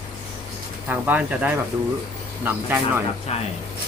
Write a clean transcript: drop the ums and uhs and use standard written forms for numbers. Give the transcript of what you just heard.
ทางบ้านจะได้แบบดูหนำใจหน่อย ครับใช่